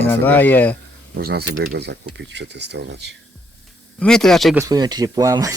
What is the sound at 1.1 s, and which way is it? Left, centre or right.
Speech, right.